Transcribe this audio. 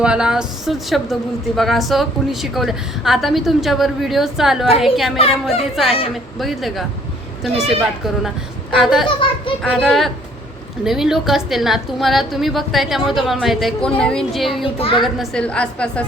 वाला असंच शब्द बोलते बघा, असं कुणी शिकवलं. आता मी तुमच्यावर व्हिडिओ चालू आहे, कॅमेऱ्यामध्येच आहे मी. बघितलं का? तुम्ही से बात करू ना. आता आता नवीन लोक असतील ना, तुम्हाला तुम्ही बघताय त्यामुळे तुम्हाला माहीत आहे. कोण नवीन जे यूट्यूब बघत नसेल आसपास.